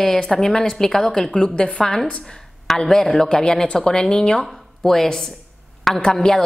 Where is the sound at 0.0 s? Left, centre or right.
Left.